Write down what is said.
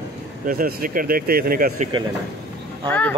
तो इसने स्टिकर देखते ही इसने कहा स्टिकर लेना है। हाँ।